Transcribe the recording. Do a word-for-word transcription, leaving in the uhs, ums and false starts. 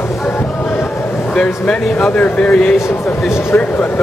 There's many other variations of this trick, but